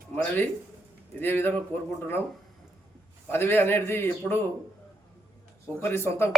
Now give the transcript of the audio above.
మనవి ఇదే విధంగా కోరుకుంటున్నాం. పదవి అనేది ఎప్పుడూ ఒకరి సొంతం.